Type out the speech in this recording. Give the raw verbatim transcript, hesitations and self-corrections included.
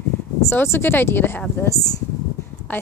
So it's a good idea to have this. I